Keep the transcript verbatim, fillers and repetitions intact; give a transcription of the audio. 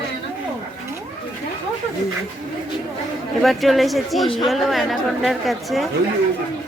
এবার চলে এসেছি ইয়েলো অ্যানাকোন্ডার কাছে।